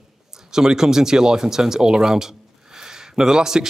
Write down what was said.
Somebody comes into your life and turns it all around. And over the last 6